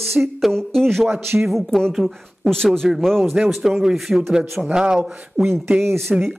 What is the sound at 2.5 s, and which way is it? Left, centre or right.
Speech, centre.